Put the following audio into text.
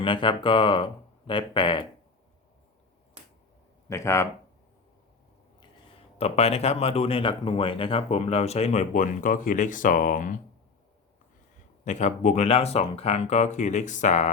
นะครับก็ได้8นะครับ ต่อไปนะครับมาดูในหลักหน่วยนะครับ ผมเราใช้หน่วยบนก็คือเลข2นะครับบวกหน่วยล่าง2ครั้งก็คือเลข